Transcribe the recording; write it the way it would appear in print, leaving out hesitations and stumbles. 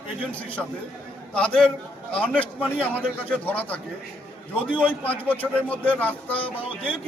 এজেন্সির সাথে, তাদের আর্নেস্ট মানি আমাদের কাছে ধরা থাকে। যদি ওই 5 বছরের মধ্যে রাস্তা বা যে